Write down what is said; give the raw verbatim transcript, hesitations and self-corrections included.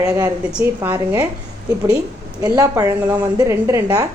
அழகாக இருந்துச்சு பாருங்கள். இப்படி எல்லா பழங்களும் வந்து ரெண்டு ரெண்டாக.